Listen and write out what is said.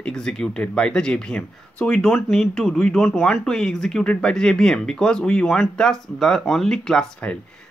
Executed by the JVM. So we don't want to execute it by the JVM because we want the only class file.